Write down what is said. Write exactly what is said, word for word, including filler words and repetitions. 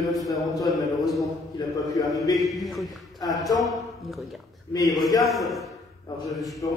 Notre frère Antoine, malheureusement, il n'a pas pu arriver Il regarde. À temps. Il regarde. Mais il regarde. Alors je ne suis pas